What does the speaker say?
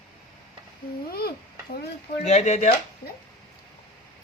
ผม เดี๋ยวเดี๋ยวเดี๋ยว